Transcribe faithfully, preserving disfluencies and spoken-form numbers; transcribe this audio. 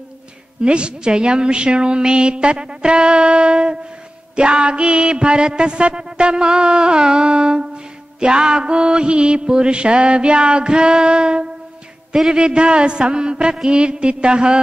નિશ્ચયં શૃણુ મે તત્ર ત્યાગે ભરત સત્તમ, ત્યાગો હિ પુરુષ વ્યાઘ્ર ત્રિવિધ સંપ્રકીર્તિતઃ.